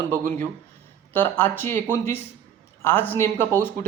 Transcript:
बघून घेऊ. तर आजची 29, आज नेमका पाऊस कुठे?